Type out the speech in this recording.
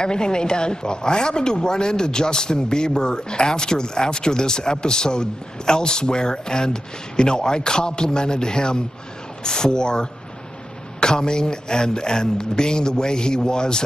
Everything they've done. Well, I happened to run into Justin Bieber after this episode elsewhere, and, you know, I complimented him for coming and being the way he was.